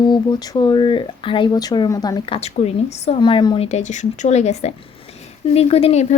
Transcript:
2 বছর 2.5 বছরের মতো আমি কাজ করিনি। সো আমার মনিটাইজেশন চলে গেছে। দীর্ঘদিন এভাবে।